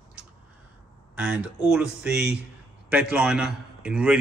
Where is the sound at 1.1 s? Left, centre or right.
Centre.